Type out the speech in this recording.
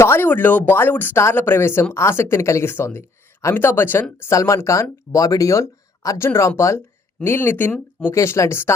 టాలీవుడ్లో బాలీవుడ్ స్టార్ల ప్రవేశం ఆసక్తిని కలిగిస్తోంది. అమితాబ్ బచ్చన్, సల్మాన్ ఖాన్, బాబీ డియోల్, అర్జున్ రాంపాల్, నీల్ నితిన్ ముఖేష్ లాంటి.